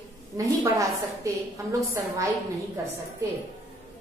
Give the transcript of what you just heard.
नहीं बढ़ा सकते, हम लोग सरवाइव नहीं कर सकते।